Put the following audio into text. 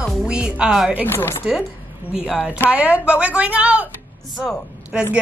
We are exhausted, we are tired, but we're going out. So let's get.